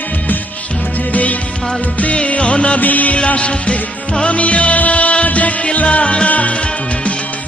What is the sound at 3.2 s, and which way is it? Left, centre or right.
Music, left.